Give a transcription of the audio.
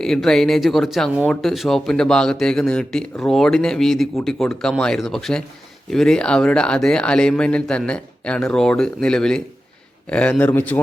ഈ ഡ്രൈനേജ് കുറച്ച് അങ്ങോട്ട് ഷോപ്പിന്റെ ഭാഗത്തേക്ക് നീട്ടി റോഡിനെ വീതി കൂട്ടി കൊടുക്കാമായിരുന്നു. പക്ഷേ ഇവർ അവരുടെ അതേ അലൈൻമെൻറ്റിൽ തന്നെ ആണ് റോഡ് നിലവിൽ നിർമ്മിച്ചു.